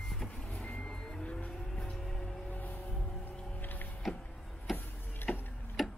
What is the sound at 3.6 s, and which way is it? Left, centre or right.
Music, left.